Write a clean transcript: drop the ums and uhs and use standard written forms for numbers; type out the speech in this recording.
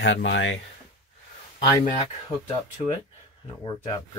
Had my iMac hooked up to it, and it worked out great.